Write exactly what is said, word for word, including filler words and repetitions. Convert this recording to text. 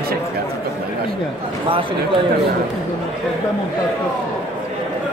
Igen. Második lejövő. Bemondták.